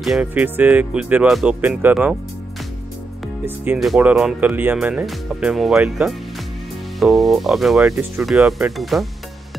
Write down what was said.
ये मैं फिर से कुछ देर बाद ओपन कर रहा हूँ। Screen recorder on कर लिया मैंने अपने मोबाइल का। तो अब मैं YT studio app में ढूका।